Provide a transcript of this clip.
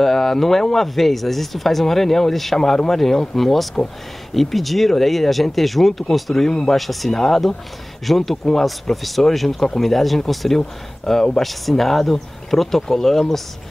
Não é uma vez, às vezes tu faz uma reunião, eles chamaram uma reunião conosco e pediram, daí a gente junto construiu um abaixo-assinado, junto com os professores, junto com a comunidade, a gente construiu o abaixo-assinado, protocolamos.